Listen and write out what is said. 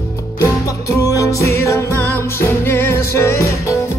Wypatrując, ile nam przyniesie.